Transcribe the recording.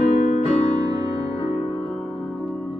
(no speech)